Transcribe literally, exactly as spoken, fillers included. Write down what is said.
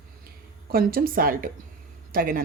కొంచెం సాల్ట్ తగినంత.